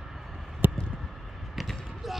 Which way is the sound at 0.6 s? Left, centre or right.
Right.